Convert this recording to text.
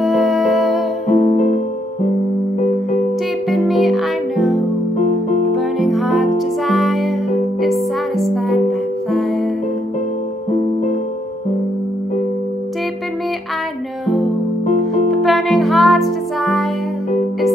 Deep in me I know the burning heart's desire is satisfied by fire. Deep in me I know the burning heart's desire is